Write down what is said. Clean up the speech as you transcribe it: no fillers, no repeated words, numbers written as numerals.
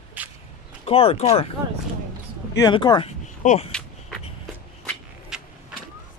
Car, car. Car is coming this way. Yeah, the car. Oh.